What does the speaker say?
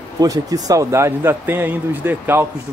Poxa, que saudade, ainda tem ainda os decalques do